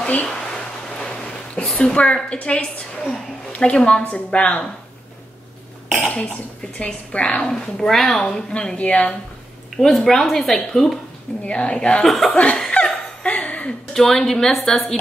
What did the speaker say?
Super, it tastes like your mom said brown. It tastes brown. Brown? Yeah. What does brown taste like? Poop? Yeah, I guess. Joined, you missed us.